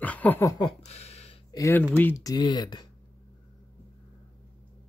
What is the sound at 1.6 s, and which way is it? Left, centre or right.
Speech, centre.